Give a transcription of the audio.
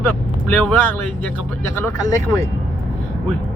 แบบเร็วมากเลยอย่างกับรถคันเล็กเว้ย อุ้ย